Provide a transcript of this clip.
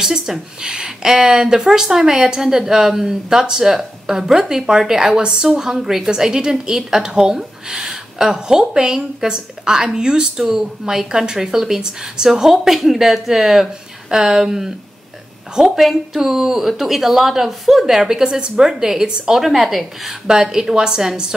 System. And the first time I attended Dutch birthday party, I was so hungry because I didn't eat at home. Hoping, because I'm used to my country, Philippines, so hoping to eat a lot of food there because it's birthday, it's automatic, but it wasn't.